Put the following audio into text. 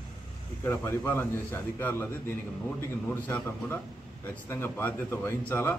ఇక్కడ పరిపాలన చేసే అధికారులది. దీనికి 100కి 100% కూడా ఖచ్చితంగా బాధ్యత వహించాలా.